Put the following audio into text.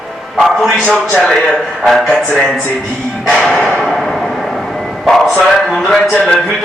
अपुरी शौचालय आणि कचऱ्यांचे ढीग. पावसाळ्यात उंदरांच्या लघवीतून.